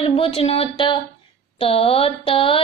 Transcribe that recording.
તરબૂચનો ત, ત ત.